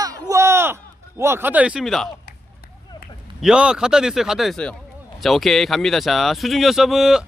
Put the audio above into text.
우와! 우와, 갖다 댔습니다. 야, 갖다 댔어요, 갖다 댔어요. 자, 오케이, 갑니다. 자, 수중전 서브.